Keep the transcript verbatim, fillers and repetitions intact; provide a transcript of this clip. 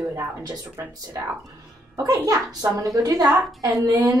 It out and just rinsed it out. Okay, yeah, so I'm gonna go do that, and then